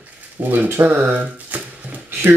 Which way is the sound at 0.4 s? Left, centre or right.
Right.